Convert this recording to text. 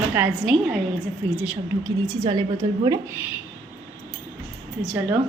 কাজ নেই। আর এই যে ফ্রিজে সব ঢুকিয়ে দিয়েছি জলের বোতল ভরে। তো চলো।